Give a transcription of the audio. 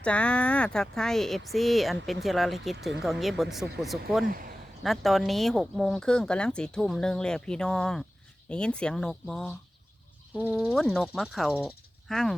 จ้าทักทาย FC อันเป็นที่เราคิดถึงของเยบนสุผุสุคนนะตอนนี้6 โมงครึ่งกำลังสี่ทุ่มหนึ่งแล้วพี่น้องได้ยินเสียงนกบอ พูนนกมาเข่าห้าง